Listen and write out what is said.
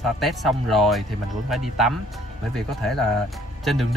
Ta test xong rồi thì mình vẫn phải đi tắm, bởi vì có thể là trên đường.